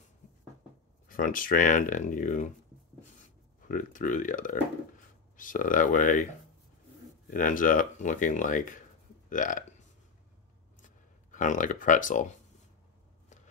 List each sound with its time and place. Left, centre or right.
1.0 s speech: left
3.6 s speech: left
7.2 s speech: left
11.3 s speech: left